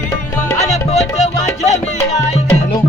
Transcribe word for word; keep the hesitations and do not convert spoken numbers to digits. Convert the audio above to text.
आणि पोट वाजविलाय. हॅलो.